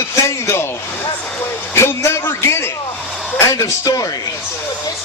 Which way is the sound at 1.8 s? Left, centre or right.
Left.